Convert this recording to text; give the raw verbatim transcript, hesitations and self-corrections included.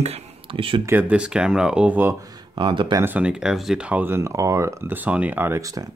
You should get this camera over uh, the Panasonic F Z thousand or the Sony R X ten.